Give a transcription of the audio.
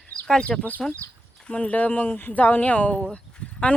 कालच्यापासून. म्हणलं मग जाऊन यावं. आणि.